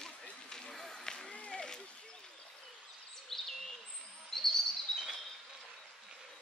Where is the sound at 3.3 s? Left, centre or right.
Centre.